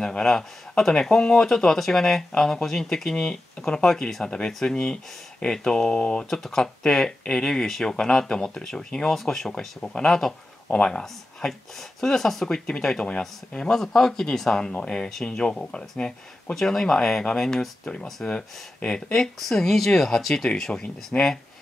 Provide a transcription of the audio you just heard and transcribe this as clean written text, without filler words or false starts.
ながら、あとね、今後ちょっと私がね、個人的に、このパウキリーさんとは別に、ちょっと買って、レビューしようかなって思ってる商品を少し紹介していこうかなと思います。はい。それでは早速行ってみたいと思います。まず、パウキリーさんの、新情報からですね。こちらの今、画面に映っております、X28 という商品ですね。